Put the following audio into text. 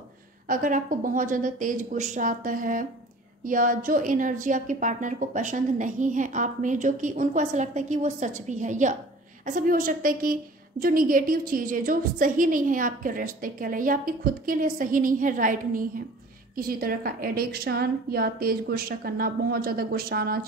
अगर आपको बहुत ज़्यादा तेज़ गुस्सा आता है या जो एनर्जी आपके पार्टनर को पसंद नहीं है आप में, जो कि उनको ऐसा लगता है कि वो सच भी है, या ऐसा भी हो सकता है कि जो निगेटिव चीज़ है जो सही नहीं है आपके रिश्ते के लिए या आपके खुद के लिए सही नहीं है, राइट नहीं है, किसी तरह का एडिक्शन या तेज़ गुस्सा करना, बहुत ज़्यादा गुस्सा आना।